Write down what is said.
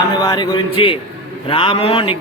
స్వామివారి గురించి రామో.